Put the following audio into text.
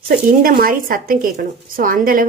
So இந்த மாதிரி சத்தம் கேட்கணும். ஸோ அந்த அளவு.